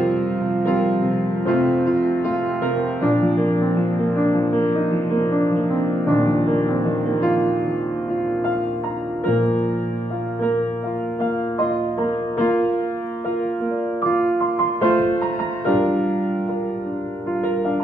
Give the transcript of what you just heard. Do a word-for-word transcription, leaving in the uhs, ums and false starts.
(no speech)